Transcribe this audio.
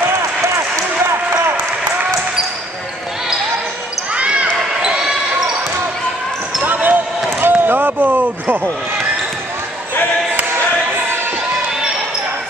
Double goal.